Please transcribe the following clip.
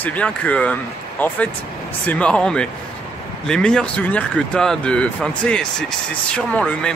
C'est bien que, en fait, c'est marrant, mais les meilleurs souvenirs que t'as de... Enfin, tu sais, c'est sûrement le même.